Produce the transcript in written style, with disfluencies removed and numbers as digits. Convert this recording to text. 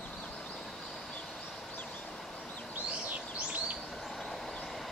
(no speech)